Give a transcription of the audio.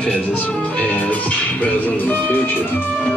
Has its past, present, and future.